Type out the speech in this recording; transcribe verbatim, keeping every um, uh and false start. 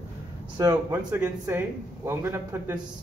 So once again, same. Well, I'm gonna put this.